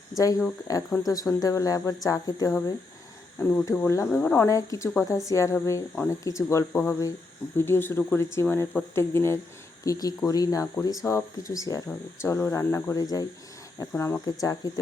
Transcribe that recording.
যাই হোক, এখন তো সন্ধ্যাবেলায় আবার চা খেতে হবে। আমি উঠে বললাম, এবার অনেক কিছু কথা শেয়ার হবে, অনেক কিছু গল্প হবে। ভিডিও শুরু করেছি মানে প্রত্যেক দিনের কী কী করি না করি সব কিছু শেয়ার হবে। চলো রান্নাঘরে যাই, এখন আমাকে চা খেতে।